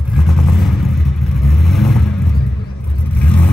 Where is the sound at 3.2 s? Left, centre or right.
Centre.